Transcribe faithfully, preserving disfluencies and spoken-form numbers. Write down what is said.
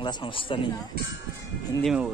समझता नहीं है, हिंदी में बोल।